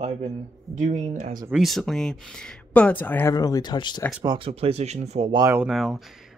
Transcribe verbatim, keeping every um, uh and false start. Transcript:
I've been doing as of recently, but I haven't really touched Xbox or PlayStation for a while now.